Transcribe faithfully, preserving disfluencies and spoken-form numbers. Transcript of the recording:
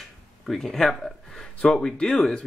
We can't have that. So what we do is